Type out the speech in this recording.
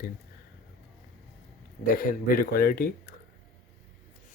দেখেন video quality.